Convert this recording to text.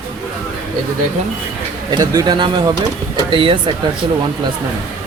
এই যে দেখেন, এটা দুইটা নামে হবে, একটা ইয়েস, একটা হচ্ছে ওয়ান প্লাস নামে।